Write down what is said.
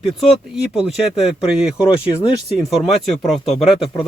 500 і получаєте при хорошій знижці інформацію про авто. Берете в продажу.